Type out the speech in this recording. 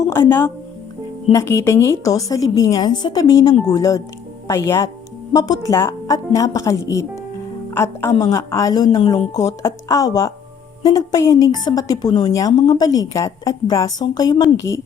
Anak. Nakita niya ito sa libingan sa tabi ng gulod, payat, maputla at napakaliit, at ang mga alon ng lungkot at awa na nagpayanig sa matipuno niyang mga balikat at brasong kayumanggi.